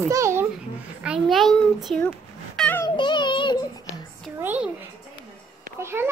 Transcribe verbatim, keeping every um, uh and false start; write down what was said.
Same. I'm going to Island Dream. Say hello.